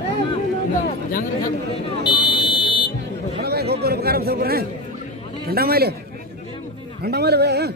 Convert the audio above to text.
ठंडा माले।